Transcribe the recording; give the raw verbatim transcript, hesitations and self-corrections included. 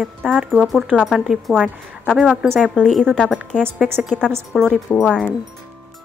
Sekitar dua puluh delapan ribuan. Tapi waktu saya beli itu dapat cashback sekitar sepuluh ribuan.